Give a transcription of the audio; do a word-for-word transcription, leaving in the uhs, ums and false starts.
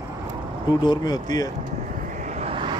To door में होती है।